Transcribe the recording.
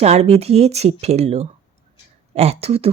চার বেঁধিয়ে ছিপ ফেলল। এত।